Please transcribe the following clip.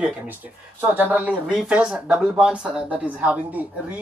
Stereochemistry. So generally rephase double bonds that is having the